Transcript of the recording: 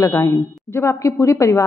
लगाएं। जब आपके पूरे परिवार।